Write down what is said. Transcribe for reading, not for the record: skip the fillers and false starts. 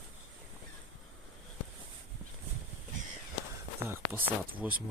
Так, Passat 8.